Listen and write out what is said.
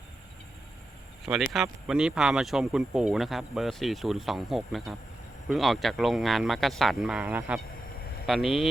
สวัสดีครับ วันนี้พามาชมคุณปู่นะครับ เบอร์ 4026 นะครับ เพิ่งออกจากโรงงานมักกะสันมานะครับ ตอนนี้